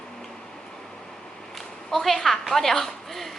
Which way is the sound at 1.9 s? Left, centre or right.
Centre.